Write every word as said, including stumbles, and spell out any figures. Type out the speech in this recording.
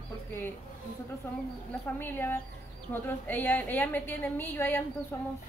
Porque nosotros somos una familia, ¿verdad? Nosotros, ella, ella me tiene a mí, yo a ella, nosotros somos.